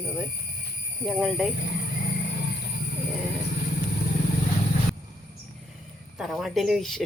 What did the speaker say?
ഞങ്ങളുടെ തറവാട്ടിലെ.